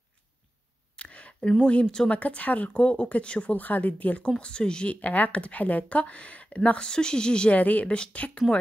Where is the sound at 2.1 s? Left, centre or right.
Left.